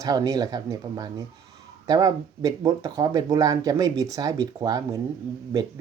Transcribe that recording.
เท่านี้แหละครับเนี่ยประมาณนี้ แต่ว่าเบ็ดตะขอเบ็ดโบราณจะไม่บิดซ้ายบิดขวาเหมือนเบ็ด